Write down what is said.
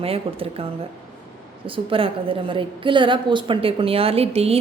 கொடுத்துருக்காங்க. ஸோ சூப்பராக இருக்குது. நம்ம ரெகுலராக போஸ்ட் பண்ணிட்டே இருக்கோம். Nearly daily.